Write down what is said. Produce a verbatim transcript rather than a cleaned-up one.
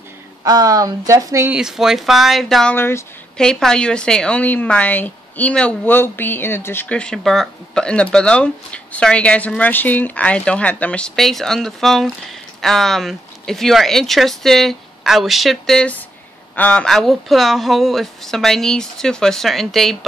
Um, definitely is forty-five dollars. PayPal U S A only. My email will be in the description bar in the below. Sorry guys, I'm rushing. I don't have that much space on the phone. Um, if you are interested, I will ship this. Um, I will put on hold if somebody needs to for a certain date.